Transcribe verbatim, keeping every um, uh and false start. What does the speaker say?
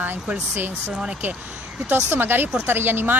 in quel senso, non è che piuttosto magari portare gli animali.